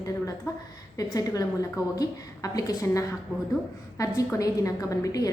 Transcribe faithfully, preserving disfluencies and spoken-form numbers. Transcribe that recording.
ಸೆಂಟರ್ಗಳು ಅಥವಾ ವೆಬ್ಸೈಟ್ಗಳ ಮೂಲಕ ಹೋಗಿ ಅಪ್ಲಿಕೇಶನ್ನ ಹಾಕಬಹುದು. ಅರ್ಜಿ ಕೊನೆಯ ದಿನಾಂಕ ಬಂದುಬಿಟ್ಟು.